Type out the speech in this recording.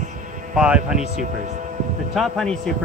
5 honey supers. The top honey super